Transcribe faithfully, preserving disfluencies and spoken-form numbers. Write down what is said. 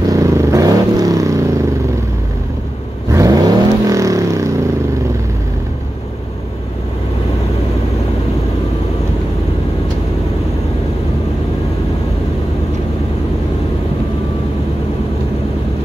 (no speech)